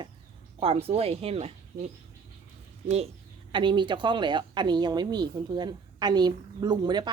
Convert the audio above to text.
ความสวยเห็นไหมนี่ นี่ อันนี้มีเจ้าของแล้ว อันนี้ยังไม่มีเพื่อนๆ อันนี้ลุงไม่ได้ป